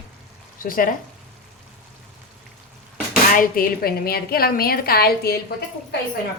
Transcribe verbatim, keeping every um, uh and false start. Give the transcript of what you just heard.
చూసారా, ఆయిల్ తేలిపోయింది మీదకి. ఇలా మీదకి ఆయిల్ తేలిపోతే కుక్ అయిపోయినట్టు.